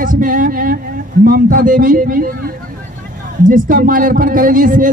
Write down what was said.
में है ममता देवी, जिसका माल्यार्पण करेगी।